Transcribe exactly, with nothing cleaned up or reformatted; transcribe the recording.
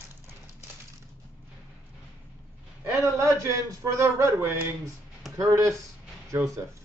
And a Legends for the Red Wings, Curtis Joseph.